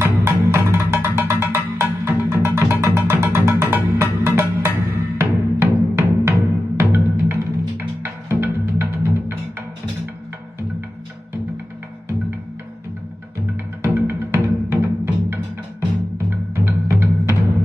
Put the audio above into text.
(no speech)